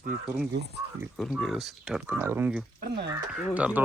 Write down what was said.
हे करून घेऊ, हे करून घेऊ, व्यवस्थित टडकन आवरून घेऊ. तर.